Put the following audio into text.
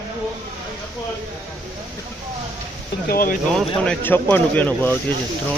356 રૂપિયાનો ભાવ થયો છે.